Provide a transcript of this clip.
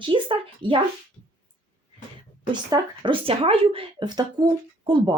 Тіста я ось так розтягаю в таку колбаску.